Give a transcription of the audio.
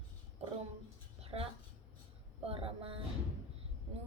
กรมพระปรมานุ